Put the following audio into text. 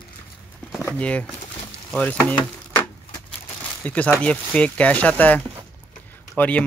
ये, और इसमें इसके साथ ये फेक कैश आता है और ये।